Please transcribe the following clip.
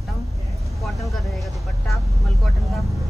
Cotton का रहेगा दुपट्टा, मल कॉटन का।